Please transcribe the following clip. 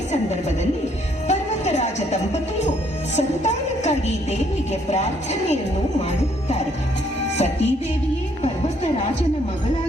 ಸಂದರ್ಭದಲ್ಲಿ ಪರ್ವತರಾಜ ದಂಪತಿಯು ಸಂತಾನಕ್ಕಾಗಿ ದೇವಿಗೆ ಪ್ರಾರ್ಥನೆಯನ್ನು ಮಾಡುತ್ತಾರೆ. ಸತೀದೇವಿಯೇ ಪರ್ವತರಾಜನ ಮಗಳ.